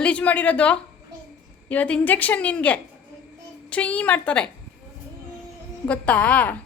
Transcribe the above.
ಗಲೀಜು ಮಾಡಿರೋದು. ಇವತ್ತು ಇಂಜೆಕ್ಷನ್ ನಿನಗೆ ಚುಯ್ ಮಾಡ್ತಾರೆ ಗೊತ್ತಾ?